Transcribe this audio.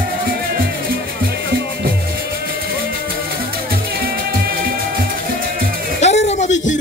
Yarira mabikiri.